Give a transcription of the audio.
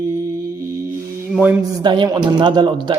I moim zdaniem ona nadal oddaje.